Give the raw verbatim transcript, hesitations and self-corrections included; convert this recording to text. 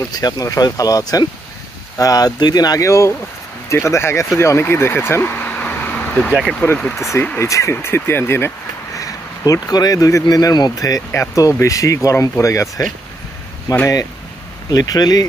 করছি আপনারা সবাই ভালো আছেন। দুই দিন আগেও যেটা দেখা গেছে যে অনেকেই দেখেছেন যে জ্যাকেট পরে ঘুরতেছি এই যে তিয়ানজিনে। হুট করে দুই তিন দিনের মধ্যে এত বেশি গরম পড়ে গেছে, মানে লিটারেলি।